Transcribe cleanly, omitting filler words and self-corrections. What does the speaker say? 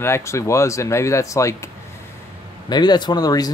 It actually was, and maybe that's one of the reasons.